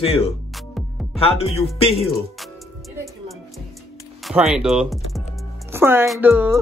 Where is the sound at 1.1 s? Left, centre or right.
Left.